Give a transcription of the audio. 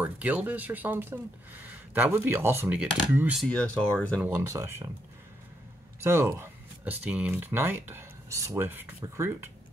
Gildas or something. That would be awesome to get two CSRs in one session. So, Esteemed Knight, Swift Recruit.